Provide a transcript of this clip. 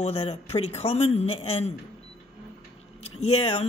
That are pretty common, and yeah, I'm